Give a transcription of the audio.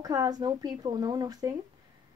Cars, no people, no nothing.